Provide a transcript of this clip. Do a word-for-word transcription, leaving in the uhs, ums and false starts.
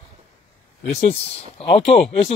ესეც ავთო, ეს.